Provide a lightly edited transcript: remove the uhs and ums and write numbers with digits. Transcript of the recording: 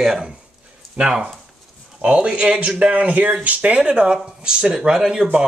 At them. Now, all the eggs are down here. You stand it up, sit it right on your bar.